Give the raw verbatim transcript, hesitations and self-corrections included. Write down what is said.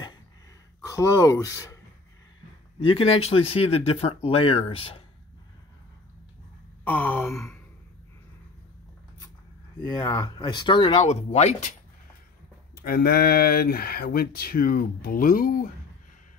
Close. You can actually see the different layers. Um, yeah, I started out with white, and then I went to blue.